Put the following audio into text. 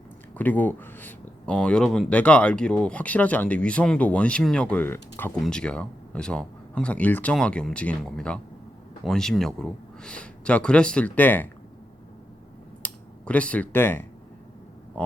그리고 여러분, 내가 알기로 확실하지 않은데 위성도 원심력을 갖고 움직여요. 그래서 항상 일정하게 움직이는 겁니다. 원심력으로. 자, 그랬을 때.